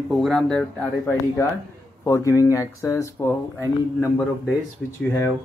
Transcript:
Program that RFID card for giving access for any number of days which you have.